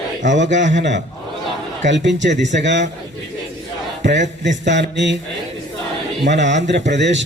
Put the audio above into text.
అవగాహన కల్పించే దిశగా ప్రయత్నిస్తానని మన ఆంధ్రప్రదేశ్.